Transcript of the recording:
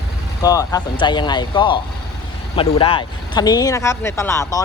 ก็ถ้าสนใจยังไงก็ มาดูได้ คันนี้นะครับในตลาดตอน